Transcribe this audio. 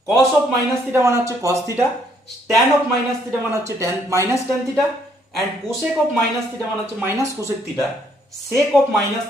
Cos of minus theta মানে হচ্ছে cos theta, tan of minus theta মানে হচ্ছে minus tan theta, and cosec of minus theta মানে হচ্ছে minus cosec theta, sec of minus.